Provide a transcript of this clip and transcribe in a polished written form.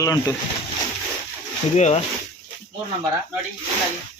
ಎಲ್ಲ ಉಂಟು. ಇದುವೇ? 3 ನಂಬರ ನೋಡಿ.